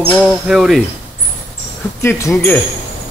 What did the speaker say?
회오리 흡기 2개.